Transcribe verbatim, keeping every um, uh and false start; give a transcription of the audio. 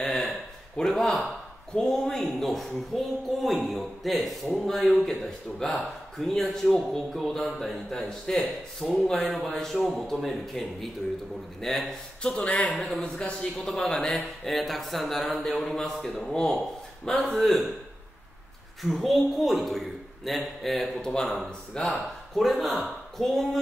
これは公務員の不法行為によって損害を受けた人が国や地方公共団体に対して損害の賠償を求める権利というところでね、ちょっとね、なんか難しい言葉がね、えー、たくさん並んでおりますけども、まず不法行為というね、えー、言葉なんですが、これは公務